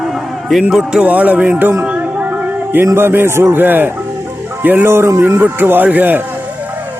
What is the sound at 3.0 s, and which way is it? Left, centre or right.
A man's voice, right.